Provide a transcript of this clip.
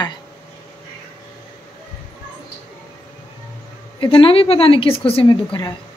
इतना भी पता नहीं किस खुशी में दुख रहा है।